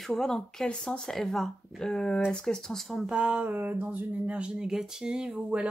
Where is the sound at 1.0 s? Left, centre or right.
Centre.